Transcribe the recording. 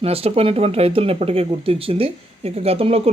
నష్టపోయినటువంటి రైతులను ఇప్పటికే గుర్తించింది. ఇక గతంలో